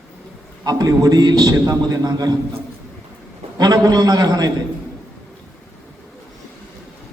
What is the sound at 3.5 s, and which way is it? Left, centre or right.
Speech, right.